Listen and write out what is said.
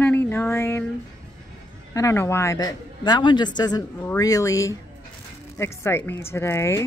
99. I don't know why, but that one just doesn't really excite me today.